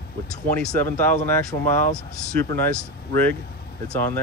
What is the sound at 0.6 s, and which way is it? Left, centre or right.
Speech, centre.